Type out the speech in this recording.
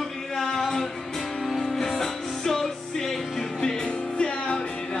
Moving out, 'cause I'm so sick of this doubt. And